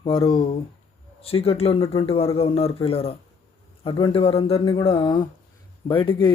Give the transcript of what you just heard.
వారు చీకట్లో ఉన్నటువంటి వారుగా ఉన్నారు ప్రియులారా. అటువంటి వారందరినీ కూడా బయటికి.